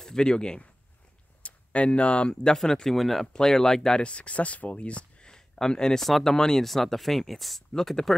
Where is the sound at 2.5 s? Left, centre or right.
Centre.